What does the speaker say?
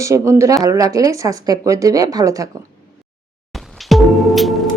বন্ধুরা, ভালো লাগলে সাবস্ক্রাইব করে দেবে। ভালো থাকো।